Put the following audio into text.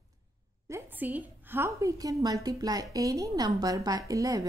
Let's see how we can multiply any number by 11.